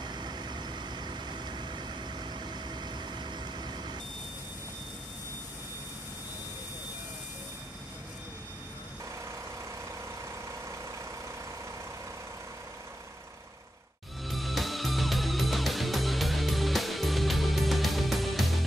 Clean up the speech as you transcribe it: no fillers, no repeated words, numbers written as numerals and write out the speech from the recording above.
(no speech)